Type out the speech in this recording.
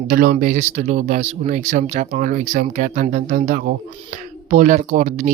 Dalawang beses ito lumabas, unang exam tsaka pangalawang exam, kaya tandang-tanda ko, polar coordinate.